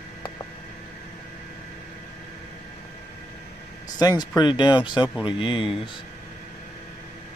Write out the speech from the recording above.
This thing's pretty damn simple to use.